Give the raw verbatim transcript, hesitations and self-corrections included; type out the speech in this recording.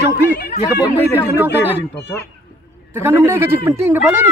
Jong pi ya ka bom dei ka jing ka jing torture. Te kan dei ka jing penting de balai.